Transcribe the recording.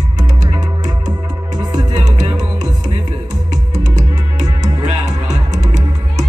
What's the deal with Amyl and the Sniffers? Rad, right?